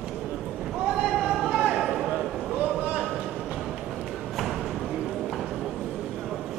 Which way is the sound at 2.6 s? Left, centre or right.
Right.